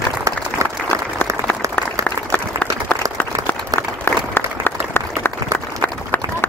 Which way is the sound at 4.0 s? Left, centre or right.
Left.